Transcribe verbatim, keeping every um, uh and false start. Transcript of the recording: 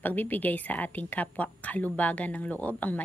Pagbibigay sa ating kapwa kalubagan ng loob ang.